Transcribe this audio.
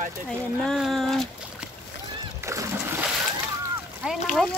Ayan na. Ayan na.